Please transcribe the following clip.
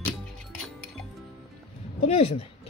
このようにですね。